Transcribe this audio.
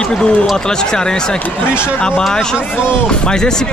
Equipe do Atlético Cearense é uma equipe abaixo, mas esse